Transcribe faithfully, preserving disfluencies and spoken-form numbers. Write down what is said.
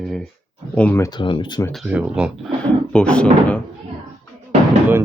on metrənin üç metrəyə olan boş sahə. Buradan.